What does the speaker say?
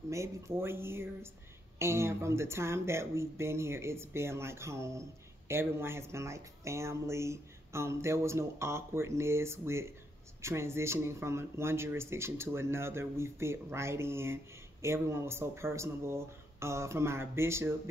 Maybe 4 years. And from the time that we've been here, it's been like home. Everyone has been like family. There was no awkwardness with transitioning from one jurisdiction to another. We fit right in. Everyone was so personable. From our bishop.